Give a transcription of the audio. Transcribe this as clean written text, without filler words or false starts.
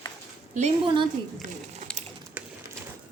લીંબુ નથી.